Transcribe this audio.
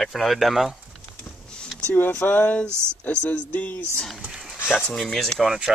Back for another demo. Two FIs, SSDs. Got some new music I want to try.